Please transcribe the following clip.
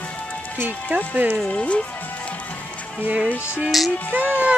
Peekaboo. Here she comes.